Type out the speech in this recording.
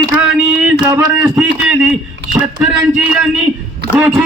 ठिकाणी जबरदस्ती केली शेतकऱ्यांची, यांनी गोची.